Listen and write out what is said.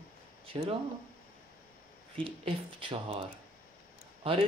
چرا؟ فیل F4. آره.